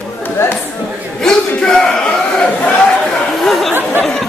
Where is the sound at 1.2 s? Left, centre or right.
Centre.